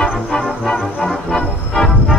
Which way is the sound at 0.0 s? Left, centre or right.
Centre.